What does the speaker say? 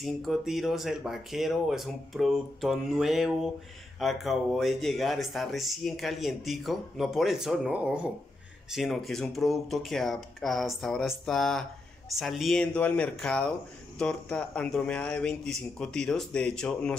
5 tiros el vaquero es un producto nuevo, acabó de llegar, está recién calientico, no por el sol, no, ojo, sino que es un producto que hasta ahora está saliendo al mercado. Torta Andrómeda de 25 tiros, de hecho no.